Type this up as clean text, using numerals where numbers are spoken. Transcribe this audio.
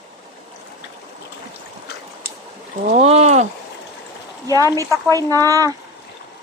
Oh. Yan, may takway na.